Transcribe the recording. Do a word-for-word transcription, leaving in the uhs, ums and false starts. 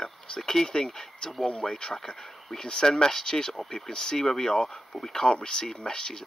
So the key thing, it's a one-way tracker. We can send messages or people can see where we are, but we can't receive messages.